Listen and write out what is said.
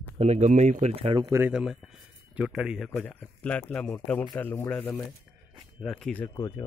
અને ગમે એ ઉપર ઝાડ ઉપર તમે ચોંટાડી શકો છો. આટલા આટલા મોટા મોટા લીમડા તમે રાખી શકો છો.